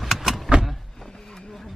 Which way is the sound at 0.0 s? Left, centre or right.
Centre.